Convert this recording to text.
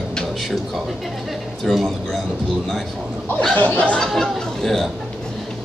About a shirt collar. Threw him on the ground and pulled a knife on him. Yeah.